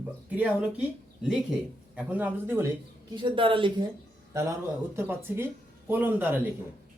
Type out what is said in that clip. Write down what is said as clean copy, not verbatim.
ক্রিয়া হলো কি? লিখে। এখন আমরা যদি বলি কিসের দ্বারা লিখে, তাহলে আমরা উত্তর পাচ্ছি কি? কলম দ্বারা লিখে।